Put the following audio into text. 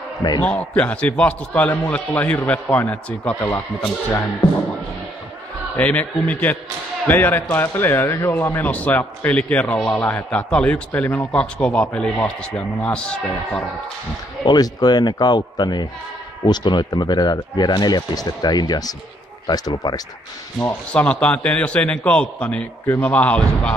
Meille? No kyllähän siinä vastustajille muille tulee hirveät paineet siinä katsellaan, että mitä nyt siellä tapahtuu. Mutta ei me kumminkin, että playereihin ollaan menossa ja peli kerrallaan lähdetään. Tämä oli yksi peli, meillä on kaksi kovaa peliä vastas vielä, meillä on SSV ja Karhut. Olisitko ennen kautta niin uskonut, että me viedään 4 pistettä Indiansin taisteluparista? No sanotaan, että jos ennen kautta, niin kyllä mä vähän olisin vähän.